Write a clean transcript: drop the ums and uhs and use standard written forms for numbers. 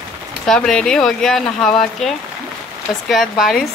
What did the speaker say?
सब रेडी हो गया नहावा के। उसके बाद बारिश।